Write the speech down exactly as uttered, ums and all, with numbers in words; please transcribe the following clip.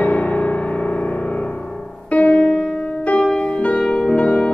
(no speech)